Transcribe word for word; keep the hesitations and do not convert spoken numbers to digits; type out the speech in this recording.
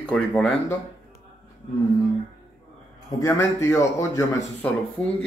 Piccoli volendo. Mm. Ovviamente io oggi ho messo solo funghi.